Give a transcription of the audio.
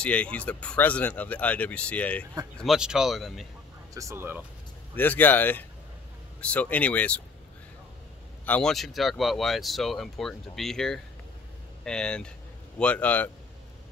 He's the president of the IWCA. He's much taller than me. Just a little. This guy. So anyways, I want you to talk about why it's so important to be here and what.